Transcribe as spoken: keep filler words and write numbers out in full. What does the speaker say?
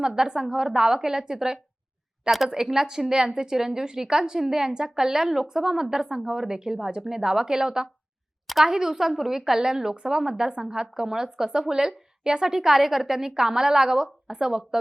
मतदारसंघावर दावा केल्याचं चित्र आहे. त्यातच एकनाथ शिंदे यांचे चिरंजीव श्रीकांत शिंदे यांच्या कल्याण लोकसभा मतदारसंघावर देखील भाजपने दावा केला होता. काही दिवसांपूर्वी कल्याण लोकसभा मतदारसंघात कमळच कसं फुलेल यासाठी कार्यकर्त्यांनी कामाला लागावं असं वक्तव्य.